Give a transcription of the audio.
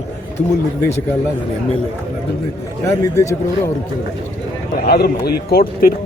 ತುಮುಲ್ ನಿರ್ದೇಶಕ ಅಲ್ಲ, ನಾನು MLA. ಅದನ್ನು ಯಾರು ನಿರ್ದೇಶಕರವರು ಅವ್ರಿಗೆ ಕೇಳಬೇಕು. ಆದ್ರೂ ಈ ಕೋರ್ಟ್ ತೀರ್ಪು.